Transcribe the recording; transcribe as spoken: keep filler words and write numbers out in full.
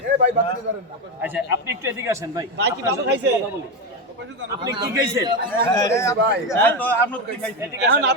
আচ্ছা, আপনি একটু এদিকে আসেন ভাই। ভাই কি বাবু খাইছে? আপনি কি খাইছেন? এদিকে আসেন।